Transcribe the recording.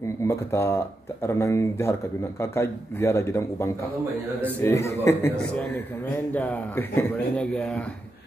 Maka ta arnan jihar Kaduna, ka ziyara gidan ubanka. Gaskiya ne, kamar yadda labaran ya ga.